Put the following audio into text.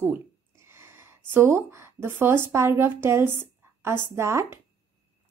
So the first paragraph tells us that